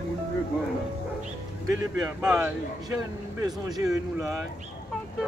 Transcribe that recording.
Moun devan la. Bele pè, ba, jere nou bezwen jere nou la.